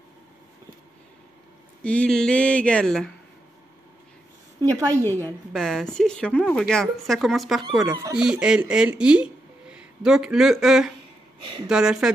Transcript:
Illégal. Il n'y a pas illégal. Bah si, sûrement, regarde. Ça commence par quoi là? I, L, L, I. Donc le E dans l'alphabet.